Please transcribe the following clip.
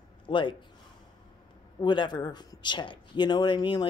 like, whatever check. You know what I mean?